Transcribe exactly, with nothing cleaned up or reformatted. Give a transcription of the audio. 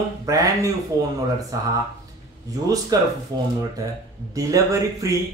Brand New phone වලට සහ use කරපු ෆෝන් වලට ඩිලිවරි ෆ්‍රී.